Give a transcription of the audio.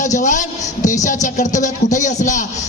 जवान देशाच्या कर्तव्यात कुठेही असला.